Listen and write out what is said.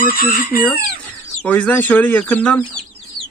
Net gözükmüyor. O yüzden şöyle yakından.